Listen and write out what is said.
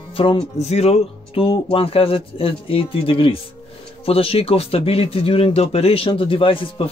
from 0 to 180 degrees. For the sake of stability during the operation, the device is